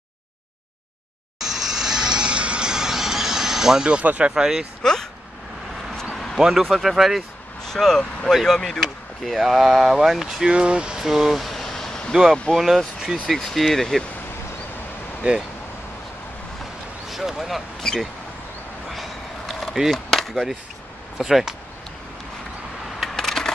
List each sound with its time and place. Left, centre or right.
1.4 s vehicle: centre
4.2 s speech: centre
6.3 s speech: centre
7.6 s speech: centre
10.5 s speech: centre
11.0 s a sound: centre
12.1 s speech: centre
15.2 s speech: right
17.1 s speech: centre
19.9 s skateboard: centre
21.2 s speech: centre
22.9 s coin: centre